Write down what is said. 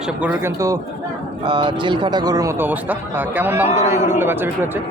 সব গরুর কিন্তু জেলখাটা গরুর মতো অবস্থা। কেমন দাম করে এই গরুগুলো বেচা বিক্রি হচ্ছে?